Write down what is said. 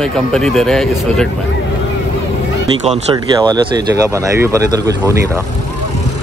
Company दे रहे हैं इस विजिट में। कॉन्सर्ट के हवाले से ये जगह बनाई हुई, पर इधर कुछ हो नहीं रहा।